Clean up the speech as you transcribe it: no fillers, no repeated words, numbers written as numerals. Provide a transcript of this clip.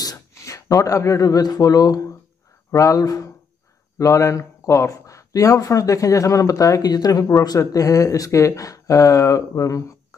Not affiliated with Polo Ralph Lauren Corp. तो यहाँ पर फ्रेंड्स देखें, जैसा मैंने बताया कि जितने भी प्रोडक्ट्स रहते हैं इसके।